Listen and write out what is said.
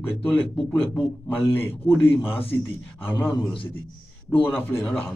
Gbɛtɔ́ lɛ́ɛ kpókplɔ́ kpó ma lɛn xó ɖé ma se te, ahannumúnɔ wɛ nɔ se te. Ɖó wɔn ná flɛ́ ná ɖɔ.